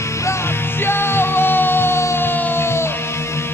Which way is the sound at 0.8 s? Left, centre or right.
Left.